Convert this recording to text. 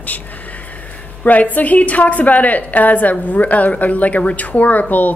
Right, so he talks about it as like a rhetorical